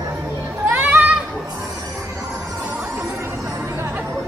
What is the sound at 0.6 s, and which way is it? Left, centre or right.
Music, right.